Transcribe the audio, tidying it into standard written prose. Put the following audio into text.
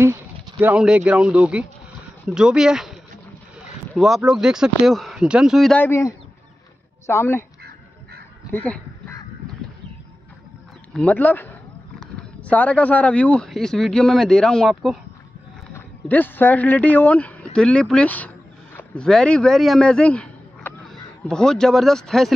Ground 1 ground 2 की जो भी है वो आप लोग देख सकते हो। जन सुविधाएं भी हैं सामने, ठीक है। मतलब सारा का सारा व्यू इस वीडियो में मैं दे रहा हूँ आपको। This facility on Delhi police very very amazing, बहुत ज़बरदस्त।